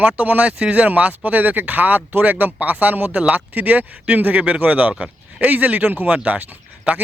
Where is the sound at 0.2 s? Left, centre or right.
Right.